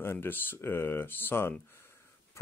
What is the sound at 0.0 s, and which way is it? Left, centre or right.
Speech, left.